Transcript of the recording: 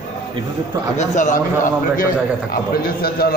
এগুলো একটু আগান, আমার স্যার, আমি ধারণা আমরা একটা জায়গায় থাকতে পারবো। আপনাকে স্যার।